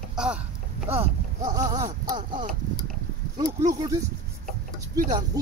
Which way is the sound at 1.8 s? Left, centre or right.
Right.